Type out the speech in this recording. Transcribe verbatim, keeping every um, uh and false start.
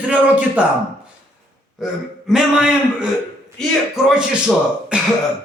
Три роки там. Е, Ми маємо. е, І, коротше, що?